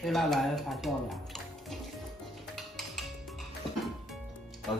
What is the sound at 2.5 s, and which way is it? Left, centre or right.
Music, centre.